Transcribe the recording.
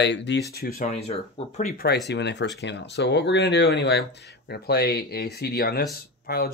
These two Sonys were pretty pricey when they first came out. So what we're going to do anyway, we're going to play a CD on this pile of